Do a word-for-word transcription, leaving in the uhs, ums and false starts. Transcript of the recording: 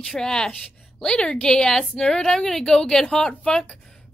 Trash. Later, gay-ass nerd. I'm gonna go get hot fuck.